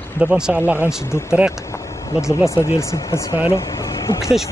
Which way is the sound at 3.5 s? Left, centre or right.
Left.